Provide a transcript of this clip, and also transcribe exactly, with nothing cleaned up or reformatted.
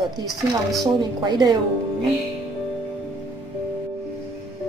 Thì xin lòng sôi mình khuấy đều nhé.